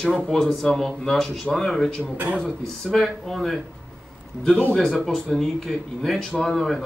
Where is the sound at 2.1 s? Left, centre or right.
Right.